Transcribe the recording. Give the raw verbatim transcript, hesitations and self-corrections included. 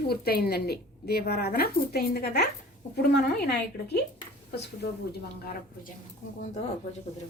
పూర్తయిందండి, దీపారాధన పూర్తయింది కదా. ఇప్పుడు మనం వినాయకుడికి పసుపుతో పూజ, బంగారు పూజ, కుంకుమతో పూజ కుదురు.